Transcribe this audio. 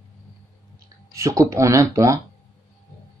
Se coupe en un point.